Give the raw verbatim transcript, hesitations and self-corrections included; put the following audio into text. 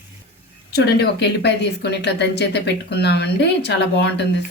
చూడండి, ఒక ఎల్లిపాయ తీసుకొని ఇట్లా దంచి అయితే పెట్టుకుందామండి. చాలా బాగుంటుంది.